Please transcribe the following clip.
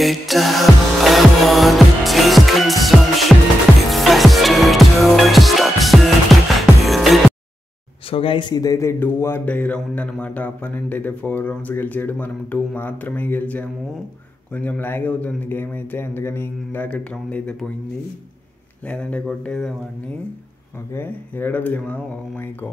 To hell. I wanna taste consumption, breathe faster to waste oxygen. Hear the So guys, ఇదైతే do or die round అనమాట. Opponent అయితే 4 rounds గెలిచాడు, మనం 2 మాత్రమే గెలిచాము. కొంచెం ల్యాగ్ అవుతుంది గేమ్ అయితే, అందుకని ఇందాక రౌండ్ అయితే పోయింది, లేదంటే కొట్టేదేవాడిని. Okay, ఏడబ్ల్యూమా, oh my God.